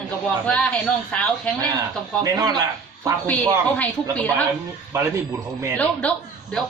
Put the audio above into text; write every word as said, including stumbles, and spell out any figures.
ก็บอกว่าให้น้องสาวแข็งแรงกับขอบ แน่นอนละ ทุกปีเขาให้ทุกปีนะครับ บารมีบุญของแม่ แล้วเดี๋ยวเดี๋ยว